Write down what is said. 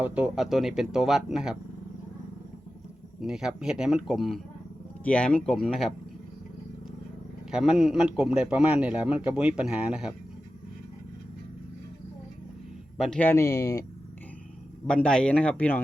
เอาตัวนี้เป็นตัววัดนะครับ นี่ครับเฮ็ดให้มันกลม เจียให้มันกลมนะครับ ถ้ามันกลมได้ประมาณนี้แหละมันก็บ่มีปัญหานะครับ บันเทื่อนี่ บันไดนะครับ พี่น้อง